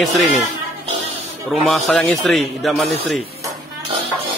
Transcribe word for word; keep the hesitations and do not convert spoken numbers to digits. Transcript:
Istri nih. Rumah sayang istri, idaman istri.